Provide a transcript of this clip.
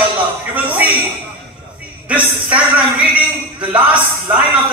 You will see this stanza I'm reading, the last line of the